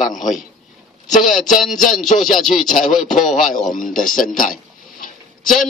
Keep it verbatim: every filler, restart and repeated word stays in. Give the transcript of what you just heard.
浪费，这个真正做下去才会破坏我们的生态。真。